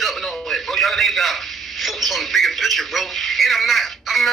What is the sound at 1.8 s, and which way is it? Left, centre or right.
Speech, centre.